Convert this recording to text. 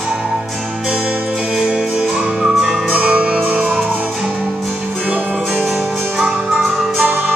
Det kunne I godt prøve.